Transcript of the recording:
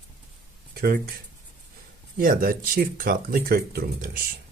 Kök ya da çift katlı kök durumu denir.